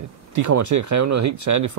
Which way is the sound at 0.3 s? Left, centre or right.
Right.